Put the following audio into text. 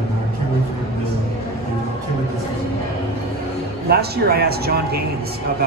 Can't wait for him to kill it this season. Last year I asked John Gaines about